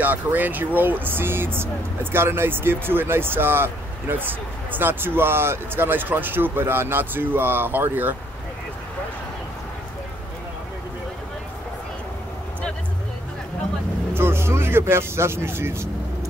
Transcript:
Karanji roll with the seeds. It's got a nice give to it. Nice, you know, it's not too, it's got a nice crunch to it, but not too hard here. So as soon as you get past the sesame seeds,